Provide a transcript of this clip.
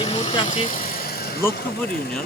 এই মুহূর্তে আছি লক্ষ্মীপুর ইউনিয়ন।